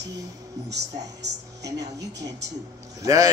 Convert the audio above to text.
Moves fast, and now you can too. لا.